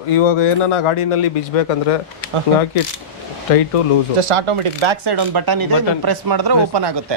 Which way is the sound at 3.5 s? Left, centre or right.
Left.